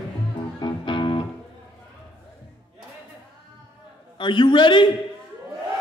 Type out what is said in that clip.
Are you ready?